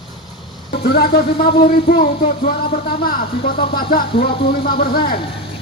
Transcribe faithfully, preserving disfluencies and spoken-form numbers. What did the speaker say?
tujuh ratus lima puluh ribu untuk juara pertama, dipotong pajak dua puluh lima persen.